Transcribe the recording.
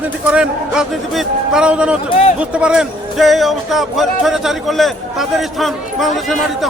রাজনীতি করেন রাজনীতিবিদ, তারাও যেন বুঝতে পারেন যে এই অবস্থা স্বৈরাচারী করলে তাদের স্থান বাংলাদেশের মাটিতে।